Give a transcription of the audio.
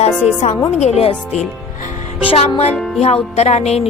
असे सांगून गेले असतील. श्यामल ह्या उत्तराने.